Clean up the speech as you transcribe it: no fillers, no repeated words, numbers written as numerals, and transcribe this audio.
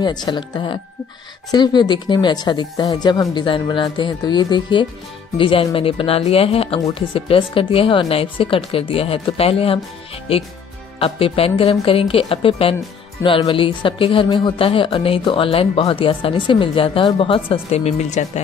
अच्छा लगता है, सिर्फ ये दिखने में अच्छा दिखता है जब हम डिज़ाइन बनाते हैं। तो ये देखिए डिज़ाइन मैंने बना लिया है, अंगूठे से प्रेस कर दिया है और नाइफ से कट कर दिया है। तो पहले हम एक अप्पे पैन गरम करेंगे। अप्पे पैन नॉर्मली सबके घर में होता है और नहीं तो ऑनलाइन बहुत ही आसानी से मिल जाता है और बहुत सस्ते में मिल जाता है।